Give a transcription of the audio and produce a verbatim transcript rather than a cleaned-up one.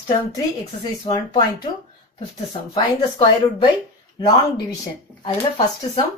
Term three, exercise one point two, fifth sum. Find the square root by long division. அதுல first sum.